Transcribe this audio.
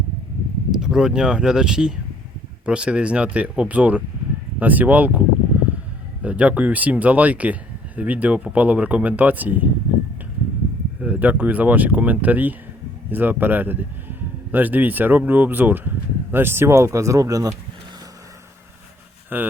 Доброго дня, глядачі. Просили зняти обзор на сівалку. Дякую всім за лайки. Відео попало в рекомендації. Дякую за ваші коментарі і за перегляди. Значить, дивіться, роблю обзор. Значить, сівалка зроблена.